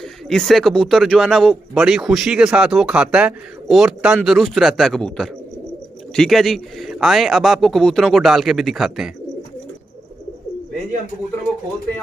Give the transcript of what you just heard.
इससे कबूतर जो है ना वो बड़ी खुशी के साथ वो खाता है और तंदुरुस्त रहता है कबूतर। ठीक है जी, आए अब आपको कबूतरों को डाल के भी दिखाते हैं। नहीं जी, हम कबूतरों को खोलते हैं।